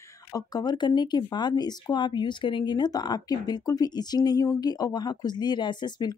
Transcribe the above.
और कवर करने के बाद में इसको आप यूज़ करेंगी ना तो आपकी बिल्कुल भी इचिंग नहीं होगी और वहाँ खुजली रैशेस बिल्कुल।